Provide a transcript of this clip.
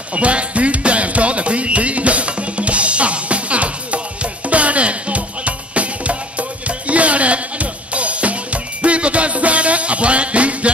A brand new dance called the BB. Burning. Yearning. People concerning a brand new dance.